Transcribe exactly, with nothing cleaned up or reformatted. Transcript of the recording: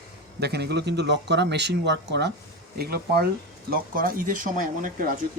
দেখেন, এগুলো কিন্তু লক করা, মেশিন ওয়ার্ক করা, এগুলো পার্ল লক করা। ঈদের সময় এমন একটা রাজকীয়।